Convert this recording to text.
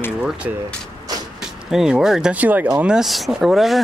Need work today. I need work. Don't you like own this or whatever?